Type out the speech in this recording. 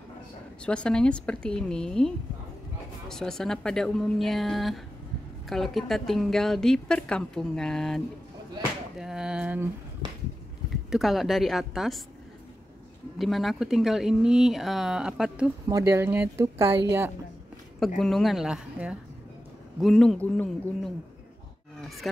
Suasananya seperti ini. Suasana pada umumnya kalau kita tinggal di perkampungan. Dan itu kalau dari atas, di mana aku tinggal ini, apa tuh modelnya itu kayak pegunungan lah ya, gunung, gunung, gunung. Nah, sekarang.